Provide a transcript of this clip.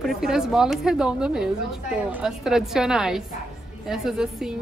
Prefiro as bolas redondas mesmo, tipo, as tradicionais. Essas assim.